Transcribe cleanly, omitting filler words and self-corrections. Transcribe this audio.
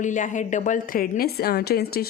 आहे double थ्रेडने chain stitch.